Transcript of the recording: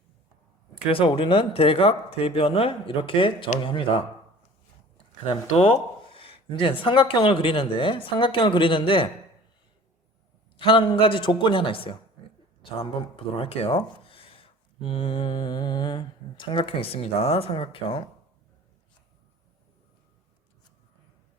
그래서 우리는 대각, 대변을 이렇게 정의합니다. 그 다음 또 이제 삼각형을 그리는데 한 가지 조건이 하나 있어요. 자, 한번 보도록 할게요. 삼각형 있습니다. 삼각형.